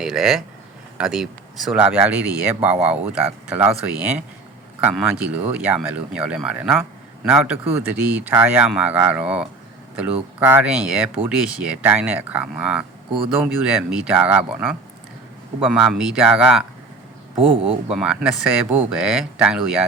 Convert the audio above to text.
နေလဲနောက်ဒီဆိုလာပြားလေးတွေရဲ့ power ကိုဒါဒီလောက်ဆိုရင်ခန့်မှန်းကြည့်လို့ရမယ်လို့မျှော်လင့်ပါတယ်နော်နောက်တစ်ခုသတိထားရမှာကတော့ဒီလိုကားရင်ရဲ့ voltage ရဲ့တိုင်းတဲ့အခါမှာကိုအသုံးပြုတဲ့မီတာကပေါ့နော်ဥပမာမီတာကဗို့ကိုဥပမာ20ဗို့ပဲတိုင်းလို့ရ။